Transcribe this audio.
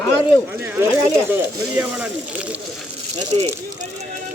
નથી.